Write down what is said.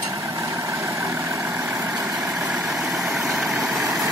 (no speech)